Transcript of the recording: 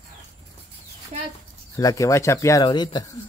La que va a chapear ahorita.